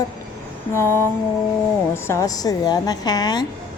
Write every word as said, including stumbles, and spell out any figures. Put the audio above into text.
งองูสอเสือนะคะ